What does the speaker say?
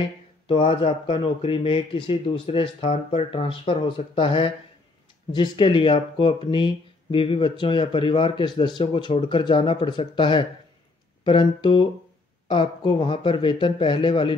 तो आज आपका नौकरी में किसी दूसरे स्थान पर ट्रांसफ़र हो सकता है, जिसके लिए आपको अपनी बीवी बच्चों या परिवार के सदस्यों को छोड़कर जाना पड़ सकता है, परंतु आपको वहां पर वेतन पहले वाली।